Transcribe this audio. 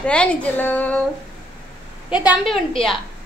Rainy Cello, ஏ தம்பி வந்துட்டியா?